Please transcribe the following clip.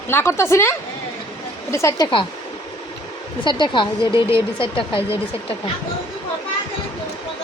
না করতেছি না, এটি চারটে খা, এটি চারটে খা, যে এটি এটি চারটা খা, যে এটি চারটা খা।